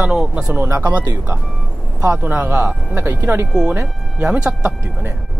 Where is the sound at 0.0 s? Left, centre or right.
Centre.